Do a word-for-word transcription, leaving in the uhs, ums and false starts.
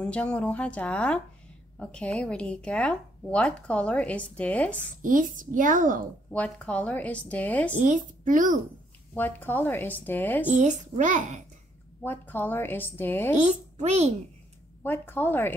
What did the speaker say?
문장으로 하자. Okay, ready, go. What color is this? It's yellow. What color is this? It's blue. What color is this? It's red. What color is this? It's green. What color